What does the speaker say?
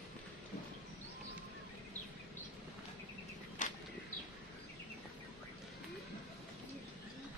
(no speech)